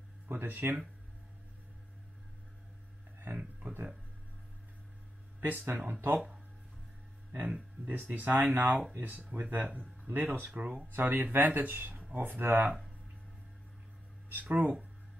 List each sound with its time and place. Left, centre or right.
0.3 s speech: right
3.3 s speech: right
5.4 s speech: right
7.4 s speech: right
7.9 s speech: right
9.1 s speech: right
14.3 s speech: right